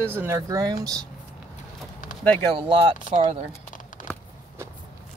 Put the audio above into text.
And their grooms, they go a lot farther.